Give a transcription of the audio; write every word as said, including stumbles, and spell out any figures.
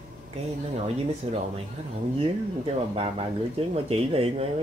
Cái nó ngồi dưới nước sữa đồ mày hết hồn vía, cái bà bà bà rửa chén bà chỉ liền.